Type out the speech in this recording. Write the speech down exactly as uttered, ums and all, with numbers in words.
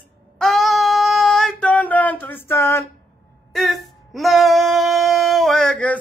I don't understand. Is no.